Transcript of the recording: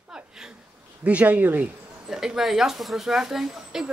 Wie zijn jullie? Ja, ik ben Jasper Groot-Zwerfting. Ik ben